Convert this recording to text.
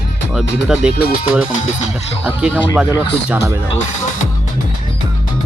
তোমরা ভিডিওটা দেখলে বুঝতে পারবে কম্পিটিশানটা। আর কে কেমন বাজালো একটু জানাবে অবশ্যই।